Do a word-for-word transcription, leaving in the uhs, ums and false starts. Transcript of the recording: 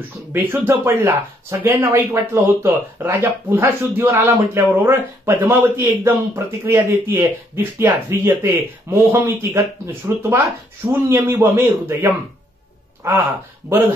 बेशुद्ध पडला, सगळ्यांना वाईट वाटलं होतं. राजा पुन्हा शुद्धीवर आला म्हटल्याबरोबर पद्मावती एकदम प्रतिक्रिया देतीये, दिष्ट्या ध्रियते मोहमिति गत श्रुत्वा शून्यमिव मे हृदयम. आ बरं.